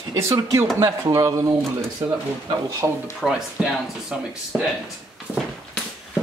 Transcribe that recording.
It's sort of gilt metal rather than ormolu, so that will hold the price down to some extent.